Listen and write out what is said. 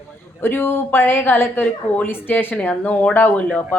ഒരു പഴയ കാലത്തെ ഒരു പോലീസ് സ്റ്റേഷൻ, അന്ന് ഓടാവുമല്ലോ. അപ്പോൾ.